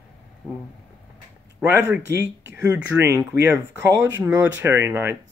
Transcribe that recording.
Right after Geek Who Drink, we have College Military Night.